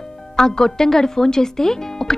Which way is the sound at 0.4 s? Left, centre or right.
Centre.